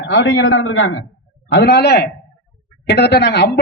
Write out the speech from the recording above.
அப்படிங்கிறத இருந்திருக்காங்க. அதனால கிட்டத்தட்ட நாங்க